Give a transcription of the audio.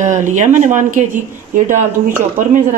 लिया मैंने 1 kg, ये डाल दूँगी चॉपर में ज़रा।